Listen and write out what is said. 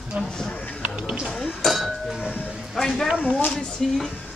Og enhver mor vil sige,